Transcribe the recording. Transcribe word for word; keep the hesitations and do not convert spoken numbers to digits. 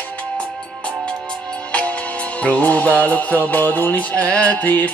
Próbálok szabadulni, s eltép.